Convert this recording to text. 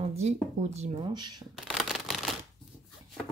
Lundi au dimanche.